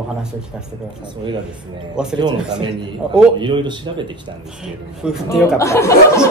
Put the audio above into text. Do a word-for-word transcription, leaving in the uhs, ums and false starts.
お話を聞かせてください。それがですね、忘れちゃいました。今日のためにおいろいろ調べてきたんですけれども、振ってよかった。